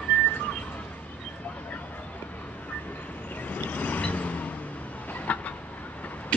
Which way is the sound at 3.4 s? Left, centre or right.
Left.